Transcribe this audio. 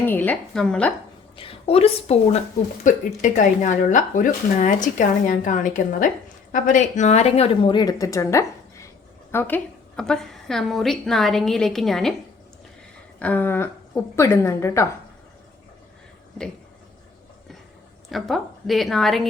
നാരങ്ങയിൽ നമ്മൾ ഒരു സ്പൂണ് ഉപ്പ് ഇട്ട് കഴിഞ്ഞാലുള്ള ഒരു മാജിക്കാണ് ഞാൻ കാണിക്കുന്നത്. അപ്പോൾ ദേ നാരങ്ങ ഒരു മുറി എടുത്തിട്ടുണ്ട്. ഓക്കെ, അപ്പം മുറി നാരങ്ങയിലേക്ക് ഞാൻ ഉപ്പിടുന്നുണ്ട് കേട്ടോ. അപ്പോൾ ദേ നാരങ്ങ.